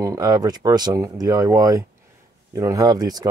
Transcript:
Average person, DIY, you don't have these